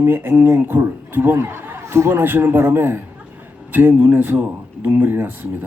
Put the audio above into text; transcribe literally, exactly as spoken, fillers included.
앵앵콜 두 번 두 번 하시는 바람에 제 눈에서 눈물이 났습니다.